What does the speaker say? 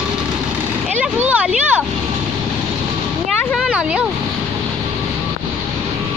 यसलाई फुल हल्यो, यहाँसम्म हल्यो।